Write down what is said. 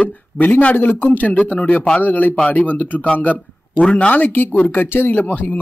வெளிநாடுகளுக்கும் சென்று தன்னுடைய பாடல்களை பாடி வந்துட்டு இருக்காங்க. ஒரு நாளைக்கு ஒரு கச்சேரியில இவங்க